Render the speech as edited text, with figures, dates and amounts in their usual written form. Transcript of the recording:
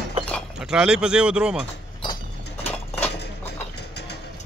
ټرالۍ په ځای ودرومه.